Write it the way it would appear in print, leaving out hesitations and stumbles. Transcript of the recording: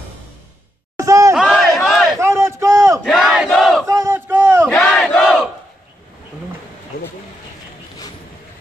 हाय हाय। सरोज को न्याय दो। सरोज को न्याय दो।